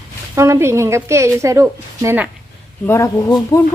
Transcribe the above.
น้องน้ำผิงเห็นกับเก้อยู่ใช่ดุเนี่ยน่ะเห็นบ่ล่ะพูนพูน